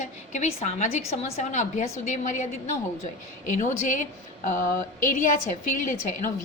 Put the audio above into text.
કે ભાઈ, સામાજિક સમસ્યાઓના અભ્યાસ સુધી એ મર્યાદિત ન હોવું જોઈએ. એનો જે એરિયા છે, ફિલ્ડ છે, એનો.